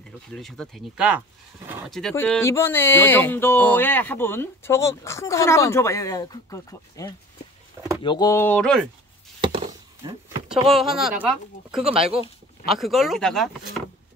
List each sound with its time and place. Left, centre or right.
0.3 s speech: centre
9.4 s chop: centre
10.5 s speech: centre